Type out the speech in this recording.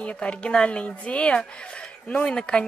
Это оригинальная идея. Ну и, наконец,